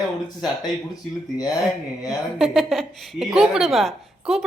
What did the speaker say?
புடிச்சு சட்டையை புடிச்சு இழுத்து ஏங்க இறங்கு. கூப்பிடுவா, கூப்பிடு.